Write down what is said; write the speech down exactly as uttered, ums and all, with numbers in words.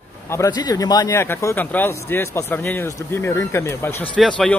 Обратите внимание, какой контраст здесь по сравнению с другими рынками. В большинстве своем.